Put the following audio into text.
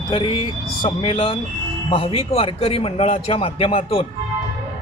वारकरी संमेलन भाविक वारकरी मंडळाच्या माध्यमातून.